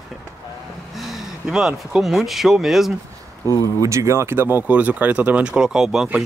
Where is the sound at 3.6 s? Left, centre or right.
Right.